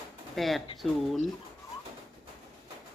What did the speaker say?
80